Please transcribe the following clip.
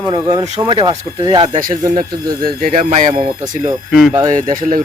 মনে করেন সময়টা পাস করতেছি, আর দেশের জন্য একটা যেটা মায়া মমতা ছিল বা দেশের।